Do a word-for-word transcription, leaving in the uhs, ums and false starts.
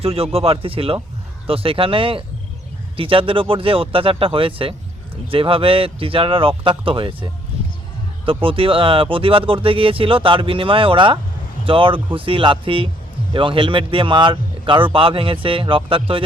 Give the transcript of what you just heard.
প্রচুর যোগ্য প্রার্থী ছিল। তো সেখানে টিচারদের ওপর যে অত্যাচারটা হয়েছে, যেভাবে টিচাররা রক্তাক্ত হয়েছে, তো প্রতি আহ, প্রতিবাদ করতে গিয়েছিল, তার বিনিময়ে ওরা চড়, ঘুষি, লাথি এবং হেলমেট দিয়ে মার, কারোর পা ভেঙেছে, রক্তাক্ত হয়েছে।